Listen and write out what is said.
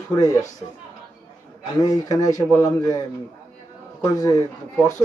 ঘুরেই আসছে। আমি এইখানে এসে বললাম যে কই যে পড়ছো?